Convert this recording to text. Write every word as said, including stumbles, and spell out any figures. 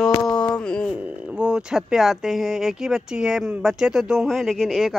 तो वो छत पे आते हैं। एक ही बच्ची है, बच्चे तो दो हैं लेकिन एक।